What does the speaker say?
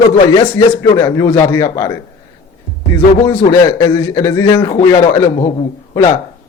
တော့သူက yes yes ပြောတဲ့အမျိုးအစားတွေကပါတယ်။ဒီဇိုဘုံဆိုတဲ့ Alsatian ခွေးကတော့အဲ့လိုမဟုတ်ဘူးဟုတ်လား။